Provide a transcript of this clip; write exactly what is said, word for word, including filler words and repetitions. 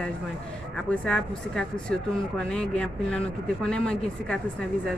Mwen. Apre sa, pou sikatris yo tou, m konnen, gen anpil nan nou ki te konnen mwen gen sikatris nan vizaj.